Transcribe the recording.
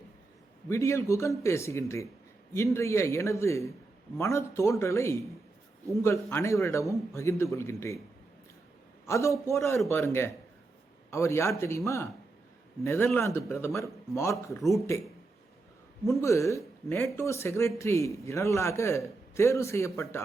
விடியல் குகன் பேசுகின்றேன். இன்றைய எனது மனத்தோன்றலை உங்கள் அனைவரிடமும் பகிர்ந்து கொள்கின்றேன். அதோ போறாரு பாருங்க, அவர் யார் தெரியுமா? நெதர்லாந்து பிரதமர் மார்க் ரூட்டே. முன்பு நேட்டோ செக்ரட்டரி ஜெனரலாக தேர்வு செய்யப்பட்ட.